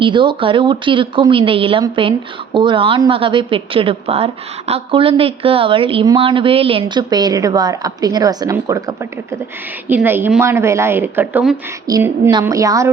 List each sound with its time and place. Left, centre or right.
0.0 s a woman's voice: centre